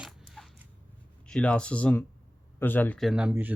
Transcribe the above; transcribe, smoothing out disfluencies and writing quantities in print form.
Cilasızın özelliklerinden biri.